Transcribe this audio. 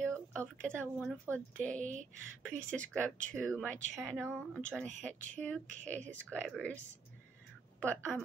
I hope you guys have a wonderful day. Please subscribe to my channel. I'm trying to hit 2K subscribers, but I'm